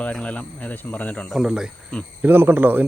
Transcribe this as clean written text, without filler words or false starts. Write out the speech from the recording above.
കാര്യങ്ങളെല്ലാം ഏകദേശം പറഞ്ഞിട്ടുണ്ട്. ഉണ്ടല്ലേ? ഇത് നമുക്കുണ്ടല്ലോ.